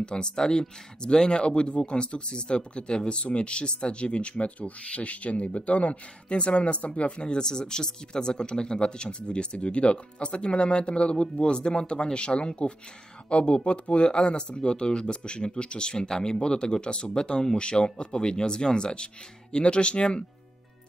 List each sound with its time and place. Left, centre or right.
0.0 s speech: left